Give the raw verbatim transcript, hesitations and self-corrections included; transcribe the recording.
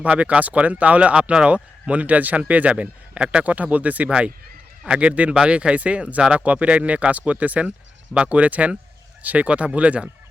ভাবে কাজ করেন, তাহলে আপনারাও মনিটাইজেশান পেয়ে যাবেন। একটা কথা বলতেছি ভাই, আগের দিন বাগে খাইছে, যারা কপিরাইট নিয়ে কাজ করতেছেন বা করেছেন সেই কথা ভুলে যান।